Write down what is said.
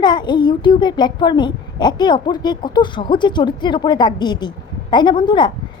এই ইউটিউবের প্ল্যাটফর্মে একে অপরকে কত সহজে চরিত্রের ওপরে দাগ দিয়ে দিই, তাই না বন্ধুরা?